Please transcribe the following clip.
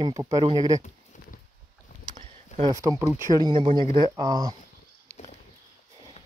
Poperu někde v tom průčelí nebo někde a.